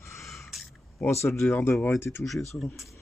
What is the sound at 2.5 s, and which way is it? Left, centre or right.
Speech, left.